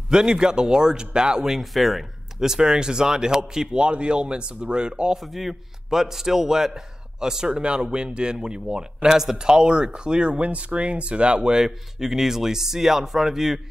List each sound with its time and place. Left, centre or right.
0.1 s speech: centre
1.4 s speech: centre
2.4 s speech: centre
5.2 s a man's voice: centre
9.5 s speech: right
11.6 s a man's voice: centre